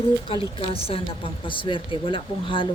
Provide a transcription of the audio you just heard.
Puro kalikasan na pampaswerte. Wala pong halo.